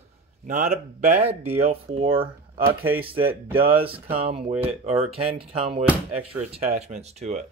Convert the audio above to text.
Not a bad deal for a case that does come with, or can come with, extra attachments to it.